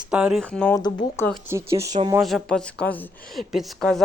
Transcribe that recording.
Старих ноутбуках тільки що може підсказати.